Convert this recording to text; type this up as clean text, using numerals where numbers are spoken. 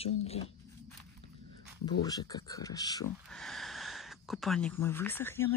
Джунгли. Боже, как хорошо. Купальник мой высох, я